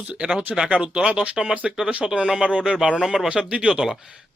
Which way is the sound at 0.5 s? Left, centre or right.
Right.